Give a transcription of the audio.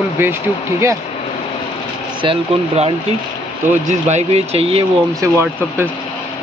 Base tube, ठीक है, Celkon brand की। तो जिस भाई को ये चाहिए वो हमसे व्हाट्सएप पे।